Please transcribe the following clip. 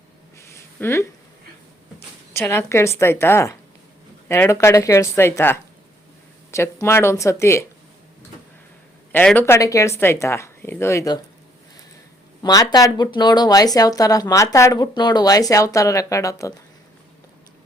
ಹ್ಞೂ, ಚೆನ್ನಾಗಿ ಕೇಳಿಸ್ತೈತಾ? ಎರಡು ಕಡೆ ಕೇಳಿಸ್ತೈತಾ? ಚೆಕ್ ಮಾಡು ಒಂದ್ಸತಿ. ಎರಡು ಕಡೆ ಕೇಳಿಸ್ತೈತಾ? ಇದು ಮಾತಾಡ್ಬಿಟ್ಟು ನೋಡು ವಾಯ್ಸ್ ಯಾವ ಥರ. ಮಾತಾಡ್ಬಿಟ್ಟು ನೋಡು ವಾಯ್ಸ್ ಯಾವ ಥರ ರೆಕಾರ್ಡ್ ಆಗ್ತದೆ.